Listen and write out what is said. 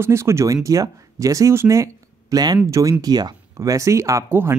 उसने इसको ज्वाइन किया, जैसे ही उसने प्लान ज्वाइन किया वैसे ही आपको।